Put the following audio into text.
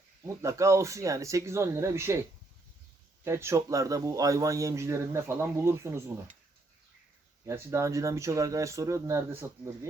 Mutlaka olsun yani. 8-10 lira bir şey. Pet shoplarda, bu hayvan yemcilerinde falan bulursunuz bunu. Gerçi daha önceden birçok arkadaş soruyordu nerede satılır diye.